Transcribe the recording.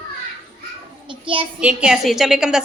81. 81. ચલો, એકમ 10.